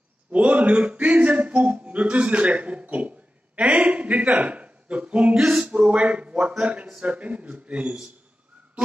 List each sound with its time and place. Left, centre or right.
0.3 s a man's voice: right